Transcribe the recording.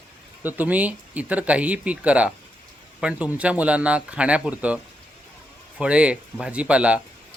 तर तुम्ही इतर काहीही पीक करा, पण तुमच्या मुलांना खाण्यापुरतं फळे, भाजीपाला.